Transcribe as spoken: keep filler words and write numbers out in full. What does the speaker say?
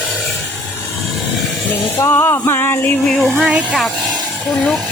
หนิงก็มารีวิวให้กับคุณลูก